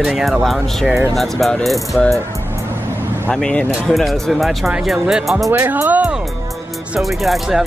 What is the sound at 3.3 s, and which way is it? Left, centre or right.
Speech, centre.